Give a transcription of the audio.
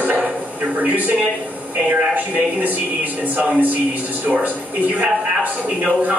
You're producing it, and you're actually making the CDs and selling the CDs to stores. If you have absolutely no